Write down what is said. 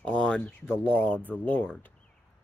on the law of the Lord.